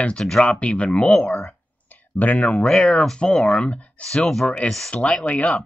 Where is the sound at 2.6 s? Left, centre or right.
Centre.